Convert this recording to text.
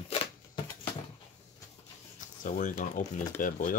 So we're going to open this bad boy